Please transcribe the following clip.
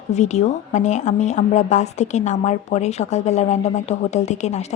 Video. মানে আমরা বাস থেকে নামার পরে সকালবেলা র্যান্ডম একটা হোটেল থেকে নাস্তা।